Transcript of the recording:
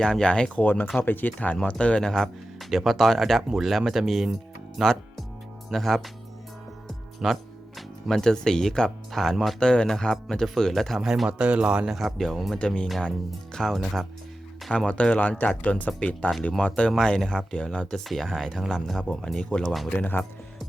ยามอย่าให้โคนมันเข้าไปชิดฐานมอเตอร์นะครับ เดี๋ยวพอตอน adapt หมุนแล้วมันจะมีน็อต นะครับ น็อต มันจะสีกับฐานมอเตอร์นะครับ มันจะฝืดและทำให้มอเตอร์ร้อนนะครับ เดี๋ยวมันจะมีงานเข้านะครับ ถ้ามอเตอร์ร้อนจัดจน speed ตัดหรือมอเตอร์ไหม้นะครับ เดี๋ยวเราจะเสียหายทั้งลำนะครับผม อันนี้ควรระวังไว้ด้วยนะครับ